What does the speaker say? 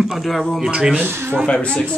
Oh, do I roll my Your tree man? 4, 5, or 6.